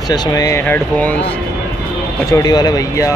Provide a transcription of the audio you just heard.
चश्मे, हेडफोन्स, कचौड़ी वाले भैया।